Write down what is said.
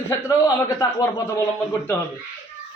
ক্ষেত্রেও আমাকে তাকওয়ার পথ অবলম্বন করতে হবে।